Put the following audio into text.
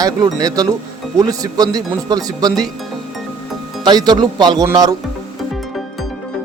నాయకులు, నేతలు, పోలీస్ సిబ్బంది, మున్సిపల్ సిబ్బంది తదితరులు పాల్గొన్నారు.